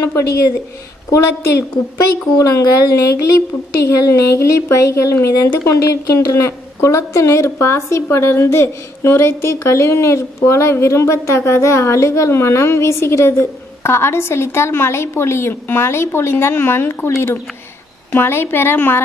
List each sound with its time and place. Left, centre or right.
1.1 s a woman's voice: left
18.1 s a woman's voice: left